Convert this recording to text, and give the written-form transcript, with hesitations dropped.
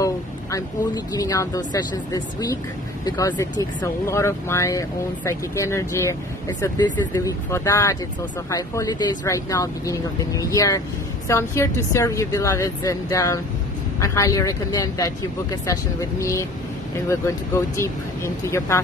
I'm only giving out those sessions this week because it takes a lot of my own psychic energy. And so this is the week for that. It's also high holidays right now, beginning of the new year. So I'm here to serve you, beloveds, and I highly recommend that you book a session with me, and we're going to go deep into your past.